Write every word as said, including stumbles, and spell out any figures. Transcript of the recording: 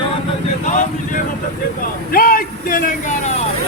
Jai Telangana.